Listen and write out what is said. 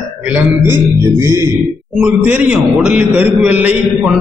விலங்கு எது? உங்களுக்கு தெரியும், உடலில் கருப்பு வெள்ளை கொண்ட.